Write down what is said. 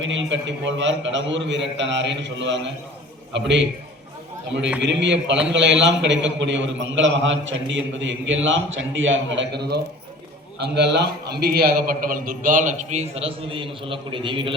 கட்டி போல்வார் கடவூர் வீரட்டனாரேன்னு சொல்லுவாங்க. அப்படி நம்முடைய விரும்பிய பலன்களை எல்லாம் கிடைக்கக்கூடிய ஒரு மங்கள மகா சண்டி என்பது எங்கெல்லாம் சண்டியாக நடக்கிறதோ அங்கெல்லாம் அம்பிகையாகப்பட்டவள் துர்கா, லட்சுமி, சரஸ்வதி என்று சொல்லக்கூடிய தெய்வங்கள்.